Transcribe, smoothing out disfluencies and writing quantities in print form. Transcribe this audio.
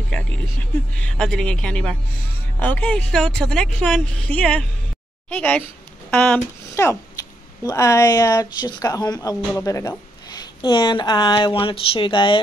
Yeah, Dee Dee's. I was eating a candy bar. Okay, so till the next one. See ya. Hey guys. So I just got home a little bit ago, and I wanted to show you guys.